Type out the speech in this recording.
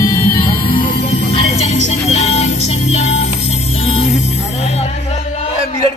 বিরাট।